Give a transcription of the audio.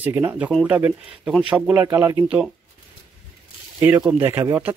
কিনা। যখন উল্টাবেন তখন সবগুলার কালার কিন্তু এইরকম দেখাবে, অর্থাৎ।